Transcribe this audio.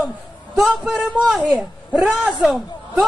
До перемоги! Разом! До